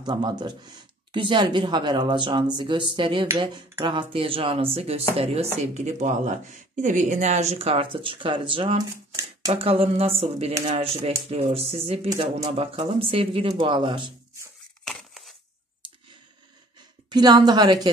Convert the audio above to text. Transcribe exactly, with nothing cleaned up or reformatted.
Rahatlamadır. Güzel bir haber alacağınızı gösteriyor ve rahatlayacağınızı gösteriyor sevgili boğalar. Bir de bir enerji kartı çıkaracağım. Bakalım nasıl bir enerji bekliyor sizi. Bir de ona bakalım sevgili boğalar. Planda hareket.